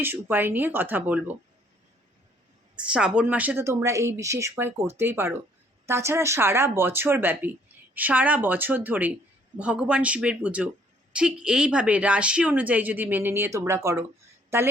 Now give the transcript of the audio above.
উপায় নিয়ে কথা বলবো। শ্রাবণ মাসে তো তোমরা এই বিশেষ উপায় করতেই পারো, তাছাড়া সারা বছর ব্যাপী, সারা বছর ধরেই ভগবান শিবের পুজো ঠিক এইভাবে রাশি অনুযায়ী যদি মেনে নিয়ে তোমরা করো, তাহলে।